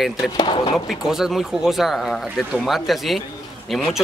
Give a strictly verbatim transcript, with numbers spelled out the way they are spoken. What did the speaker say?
Entre picos, no picosa, es muy jugosa de tomate así, y mucho.